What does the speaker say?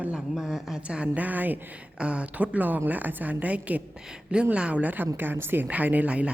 หลังมาอาจารย์ได้ ทดลองและอาจารย์ได้เก็บเรื่องราวและทำการเสี่ยงทายในหลายๆ